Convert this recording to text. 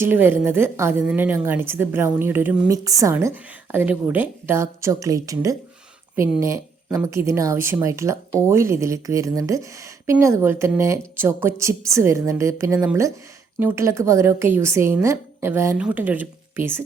ഇതിൽ വരുന്നത് ആദ്യം തന്നെ ഞാൻ കാണിച്ചത് ബ്രൗണിയുടെ ഒരു മിക്സാണ്. അതിന്റെ കൂടെ ഡാർക്ക് ചോക്ലേറ്റ് ഉണ്ട്. പിന്നെ നമുക്കിതിനാവശ്യമായിട്ടുള്ള ഓയിൽ ഇതിലേക്ക് വരുന്നുണ്ട്. പിന്നെ അതുപോലെ തന്നെ ചോക്കോ ചിപ്സ് വരുന്നുണ്ട്. പിന്നെ നമ്മൾ ന്യൂട്രലൊക്കെ പകരമൊക്കെ യൂസ് ചെയ്യുന്ന വാൻഹോട്ടിന്റെ ഒരു പീസ്.